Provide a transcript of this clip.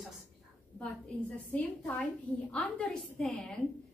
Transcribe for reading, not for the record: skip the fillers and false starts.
있었습니다. But in the same time, he understand.